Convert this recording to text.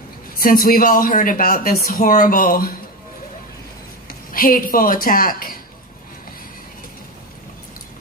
Since we've all heard about this horrible, hateful attack.